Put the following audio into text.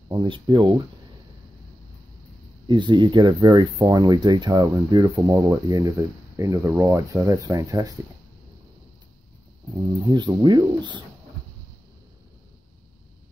On this build is that you get a very finely detailed and beautiful model at the end of the ride, so that's fantastic. And here's the wheels.